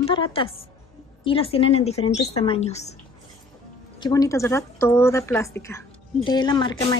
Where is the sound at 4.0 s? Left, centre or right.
Centre.